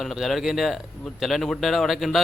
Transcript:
ചിലർക്ക് ഇതിന്റെ ചിലവന്റെ വീട്ടിന്റെ അവിടെയൊക്കെ ഉണ്ടാവും.